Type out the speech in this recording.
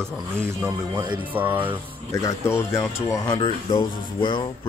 On these, normally 185. They got those down to 100, those as well.